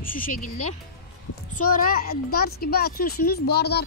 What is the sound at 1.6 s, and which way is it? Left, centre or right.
Speech, left.